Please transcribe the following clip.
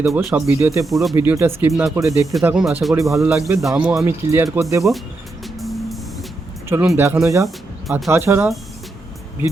দেবো সব ভিডিওতে। পুরো ভিডিওটা স্কিপ না করে দেখতে থাকুন, আশা করি ভালো লাগবে। দামও আমি ক্লিয়ার করে দেবো। চলুন দেখানো যাক। আর তাছাড়া।